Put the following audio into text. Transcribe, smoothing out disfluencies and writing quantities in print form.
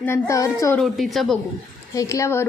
नंतर चोरोटीचं बघू. हेकल्यावर.